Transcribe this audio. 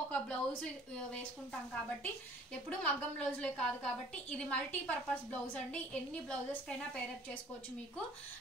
ఒక బ్లౌజ్ వేసుకుంటాం కాబట్టి ఎప్పుడు మగ్గం బ్లౌజ్లే కాదు కాబట్టి ఇది మల్టీపర్పస్ బ్లౌజ్ అండి. ఎన్ని బ్లౌజెస్కైనా పేరప్ చేసుకోవచ్చు మీకు.